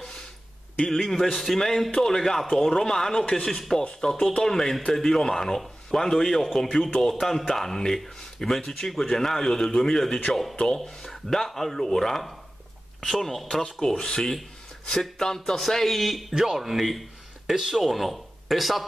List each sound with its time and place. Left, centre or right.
0.9 s speech: centre
4.0 s speech: left
15.6 s a man's voice: centre